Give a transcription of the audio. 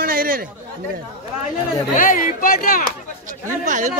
இரு. இருப்பா.